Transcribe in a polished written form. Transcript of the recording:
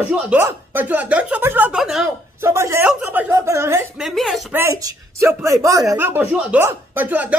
Bajulador? Bajulador? Eu não sou bajulador, não. Eu não sou bajulador, não. Me respeite, seu playboy. Meu bajulador? Bajulador?